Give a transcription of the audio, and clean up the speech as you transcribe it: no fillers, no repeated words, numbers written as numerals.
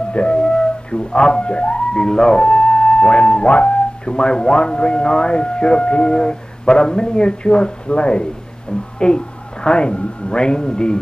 Day to objects below, when what to my wandering eyes should appear but a miniature sleigh and eight tiny reindeer.